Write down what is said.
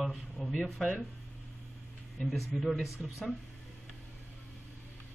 OVF file in this video description.